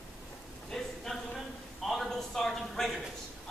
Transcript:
This gentleman, Honorable Sergeant Rajevich.